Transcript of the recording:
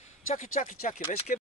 Čakaj, čakaj, čakaj, veš kaj.